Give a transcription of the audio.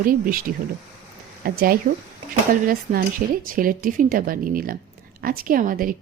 বৃষ্টি হলো। আর যাই হোক, সকালবেলা স্নান সেরে ছেলের টিফিনটা বানিয়ে নিলাম। আজকে আমাদের।